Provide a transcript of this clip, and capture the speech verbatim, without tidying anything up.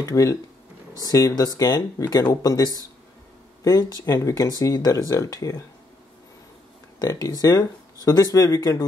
It will save the scan. We can open this page and we can see the result here. That is here. So this way we can do.